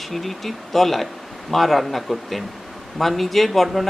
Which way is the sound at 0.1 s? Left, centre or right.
Centre.